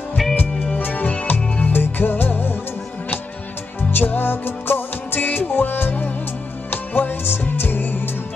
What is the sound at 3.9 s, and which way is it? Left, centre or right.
Music, left.